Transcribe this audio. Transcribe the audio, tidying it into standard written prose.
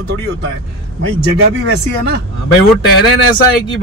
थोड़ी होता है भाई, जगह भी वैसी है ना। हाँ भाई, वो टेरेन ऐसा है कि।